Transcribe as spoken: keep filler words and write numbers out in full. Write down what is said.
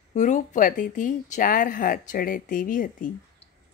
રૂપવતીથી ચાર હાથ ચડે તેવી હતી.